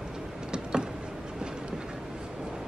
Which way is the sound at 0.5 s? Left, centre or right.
Right.